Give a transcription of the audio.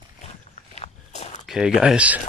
Okay, guys.